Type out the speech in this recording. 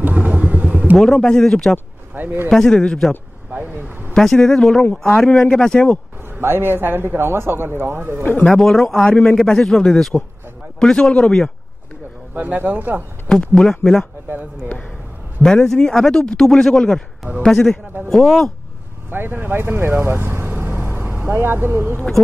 बोल रहा हूँ पैसे दे चुपचाप, पैसे दे दे चुपचाप, पैसे दे दे बोल रहा हूँ। आर्मी मैन के पैसे हैं वो। भाई मैं साइकिल ठीक कराऊंगा, 100 का ले रहा हूँ। मैं बोल रहा हूँ आर्मी मैन के पैसे चुपचाप दे दे इसको। पुलिस से कॉल करो भैया। मैं करूँ क्या? बोला मिला बैलेंस नहीं है। बैलेंस नहीं। अबे तू पुलिस से कॉल कर, पैसे दे। ओ भाई इतने ले रहा हूँ बस। भाई आधे ले लीजिए।